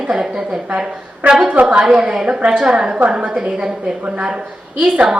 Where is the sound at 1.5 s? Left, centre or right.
Right.